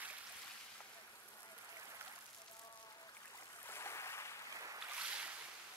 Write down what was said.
(no speech)